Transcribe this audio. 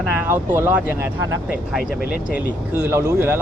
นาเอาตัวรอดยังไง ถ้านักเตะไทยจะไปเล่นเจลีกคือเรารู้อยู่แล้ว